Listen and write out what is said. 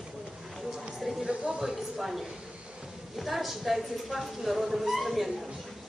В средневековую Испанию. Гитара считается испанским народным инструментом.